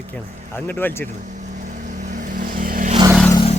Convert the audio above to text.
ഒക്കെയാണ് അങ്ങോട്ട് വലിച്ചിട്ടുണ്ട്.